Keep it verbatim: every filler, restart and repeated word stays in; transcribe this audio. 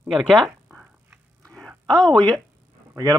We got a cat. Oh, we got, we got a